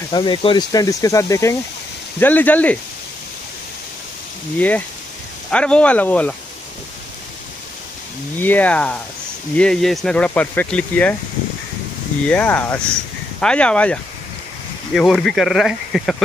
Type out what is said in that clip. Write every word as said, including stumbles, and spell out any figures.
हम एक और स्टंट इसके साथ देखेंगे। जल्दी जल्दी, ये, अरे वो वाला वो वाला, यस, ये ये इसने थोड़ा परफेक्टली किया है। यस, आ जाओ आ जाओ। ये और भी कर रहा है।